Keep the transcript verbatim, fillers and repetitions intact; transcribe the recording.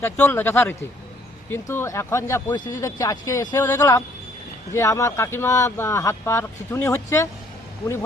চললো যথারীতি। কিন্তু এখন যা পরিস্থিতি দেখছি, আজকে এসেও দেখলাম যে আমার কাকিমা আহ, হাত পার খিঁচুনি হচ্ছে, উনি।